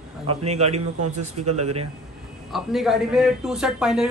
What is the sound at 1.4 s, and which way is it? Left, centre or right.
Speech, right.